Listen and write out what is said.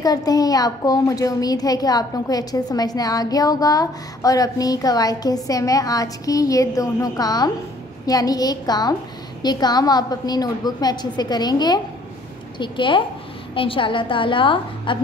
करते हैं ये आपको, मुझे उम्मीद है कि आप लोगों को अच्छे से समझने आ गया होगा। और अपनी कवायद के हिस्से में आज की ये दोनों काम, यानी एक काम, ये काम आप अपनी नोटबुक में अच्छे से करेंगे, ठीक है, इंशाअल्लाह ताला।